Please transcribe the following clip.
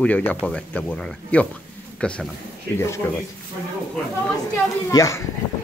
Úgy, ahogy apa vette volna le. Jó, köszönöm. Ügyeske vagy. Ja.